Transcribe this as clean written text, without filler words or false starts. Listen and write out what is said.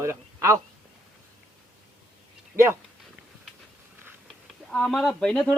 આવો, બેહો. આ અમારા ભાઈને થોડો.